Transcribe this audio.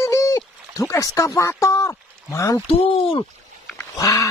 Ini truk ekskavator. Mantul. Wow.